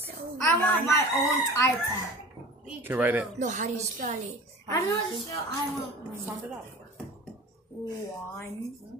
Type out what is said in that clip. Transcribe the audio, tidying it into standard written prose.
I want my own iPad. Okay, write it. No, how do you spell it? I don't know how to spell I want my Sound it out. One.